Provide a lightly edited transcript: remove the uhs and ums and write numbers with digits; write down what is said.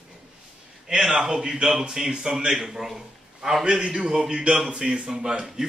And I hope you double team some nigga, bro. I really do hope you double team somebody. You